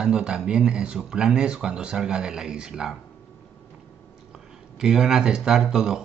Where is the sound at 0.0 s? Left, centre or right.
Centre.